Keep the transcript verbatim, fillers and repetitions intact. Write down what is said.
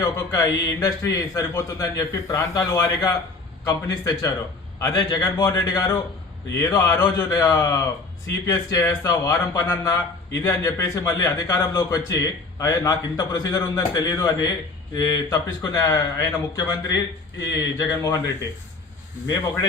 ఒక్కొక్క ఈ ఇండస్ట్రీ సరిపోతుందని చెప్పి ప్రాంతాల వారీగా కంపెనీస్ తెచ్చారు. అదే జగన్మోహన్ రెడ్డి గారు ఏదో ఆ రోజు సిపిఎస్ చేస్తా, వారం పనన్నా ఇదే అని చెప్పేసి మళ్ళీ అధికారంలోకి వచ్చి, అయ్యే నాకు ఇంత ప్రొసీజర్ ఉందని తెలియదు అని ఈ, తప్పించుకునే ఆయన ముఖ్యమంత్రి ఈ జగన్మోహన్ రెడ్డి. మేము ఒకటే.